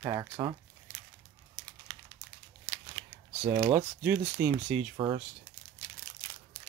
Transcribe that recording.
Packs, huh? So let's do the Steam Siege first.